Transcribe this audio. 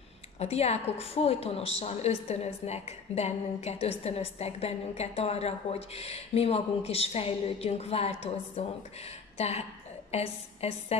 A diákok folytonosan ösztönöznek bennünket, ösztönöztek bennünket arra, hogy mi magunk is fejlődjünk, változzunk. Tehát ez.